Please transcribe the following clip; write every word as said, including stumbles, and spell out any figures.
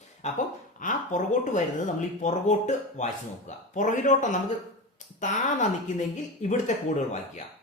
അപ്പം ആ പുറകോട്ട് വരുന്നത് നമ്മൾ ഈ പുറകോട്ട് വായിച്ചു നോക്കുക. പുറകിലോട്ട് നമുക്ക് താന്നാ നിൽക്കുന്നെങ്കിൽ ഇവിടുത്തെ കോഡുകൾ വായിക്കുക.